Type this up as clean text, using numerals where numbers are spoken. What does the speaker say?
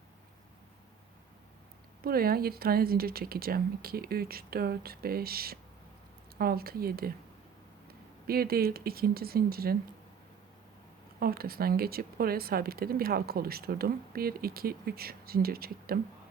Buraya 7 tane zincir çekeceğim. 2, 3, 4, 5, 6, 7. Bir değil, ikinci zincirin ortasından geçip oraya sabitledim. Bir halka oluşturdum. 1, 2, 3 zincir çektim.